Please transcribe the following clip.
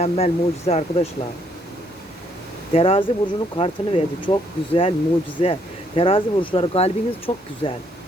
Mükemmel mucize arkadaşlar. Terazi burcunun kartını verdi. Çok güzel mucize. Terazi burçları kalbiniz çok güzel.